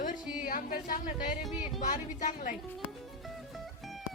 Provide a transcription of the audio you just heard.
वर्षी आंब्याला चांगला काय रे बी बारी बी चांगला आहे.